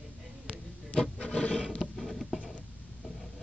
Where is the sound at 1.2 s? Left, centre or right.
Left.